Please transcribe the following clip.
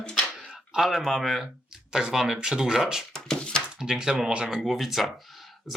Ale mamy tak zwany przedłużacz. Dzięki temu możemy głowicę